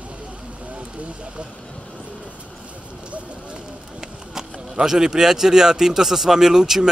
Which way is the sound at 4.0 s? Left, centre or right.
Centre.